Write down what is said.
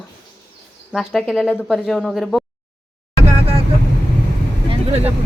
नाश्ता केलेला, दुपारी जेवण वगैरे.